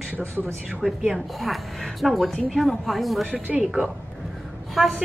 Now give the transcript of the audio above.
弛的速度其实会变快。那我今天的话用的是这个花溪。